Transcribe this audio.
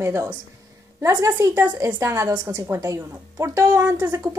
Las gasitas están a 2.51. Por todo antes de cupón.